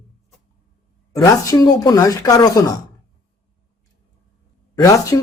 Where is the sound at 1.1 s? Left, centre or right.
Centre.